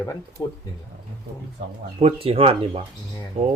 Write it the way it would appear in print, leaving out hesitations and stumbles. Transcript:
วันพุธนี่ล่ะ อีก 2 วัน พุธสิฮอดนี่บ่ แม่น โอ้